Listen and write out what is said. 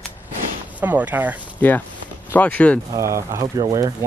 I'm gonna retire. Yeah, probably should. I hope you're aware.